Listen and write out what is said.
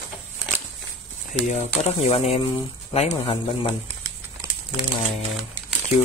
Thì có rất nhiều anh em lấy màn hình bên mình nhưng mà chưa.